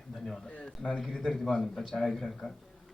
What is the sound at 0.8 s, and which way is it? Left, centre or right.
Speech, centre.